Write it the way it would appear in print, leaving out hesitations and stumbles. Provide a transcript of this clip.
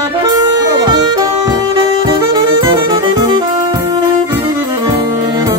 Prova.